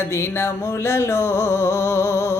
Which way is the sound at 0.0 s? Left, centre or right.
Left.